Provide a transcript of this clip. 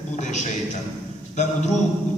Bude šejtan, da mu drug u